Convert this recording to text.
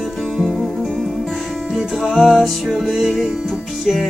genoux, des draps sur les paupières.